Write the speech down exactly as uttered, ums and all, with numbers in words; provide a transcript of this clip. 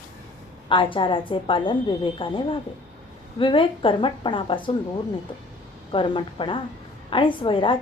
आचाराचे पालन विवेकाने व्हावे. विवेक कर्मठपणापासून दूर नेतो. कर्मठपणा आणि स्वैराचार.